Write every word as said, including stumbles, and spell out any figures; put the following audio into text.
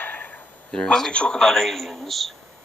When we talk about aliens,